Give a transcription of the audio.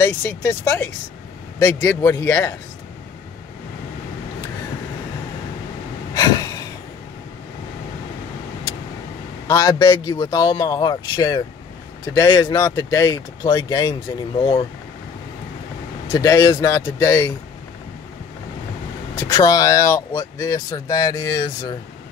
They seeked his face. They did what he asked. I beg you with all my heart, share. Today is not the day to play games anymore. Today is not the day to cry out what this or that is, or